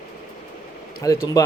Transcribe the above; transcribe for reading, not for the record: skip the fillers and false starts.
ಅಲ್ಲಿ ತುಂಬ.